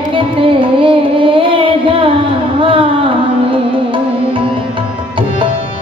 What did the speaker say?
কেটে।